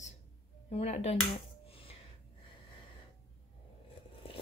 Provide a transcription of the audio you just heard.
And we're not done yet.